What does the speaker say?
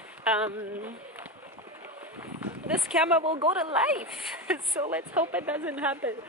This camera will go to life. So let's hope it doesn't happen.